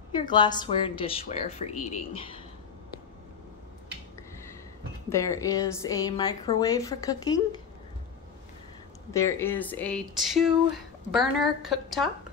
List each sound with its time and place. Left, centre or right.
0.1 s speech: centre
5.1 s speech: centre
9.1 s speech: centre